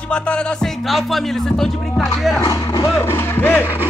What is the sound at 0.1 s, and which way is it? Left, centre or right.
Music, centre.